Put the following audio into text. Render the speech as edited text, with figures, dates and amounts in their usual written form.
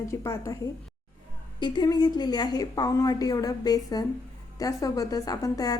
पात आहे. इथे मी घेतलेली आहे पाऊण वाटी एवढं बेसन. त्यासोबतच आपण तयार